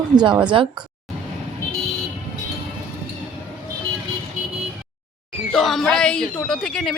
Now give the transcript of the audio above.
যাওয়া যাক। তো আমরা এই টোটো থেকে নেমে।